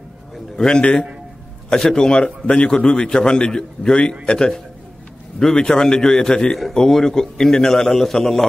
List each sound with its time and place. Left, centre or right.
0.6 s a man's voice: centre
5.6 s a man's voice: centre